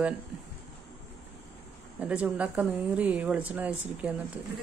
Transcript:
എന്റെ ചുണ്ടൊക്കെ നീറി വെളിച്ചെണ്ണ തേച്ചിരിക്കുക. എന്നിട്ട്.